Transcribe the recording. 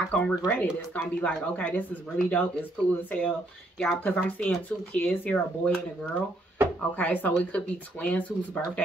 Gonna regret it. It's gonna be like, okay, this is really dope. It's cool as hell, y'all, because I'm seeing two kids here, a boy and a girl. Okay, so it could be twins whose birthday.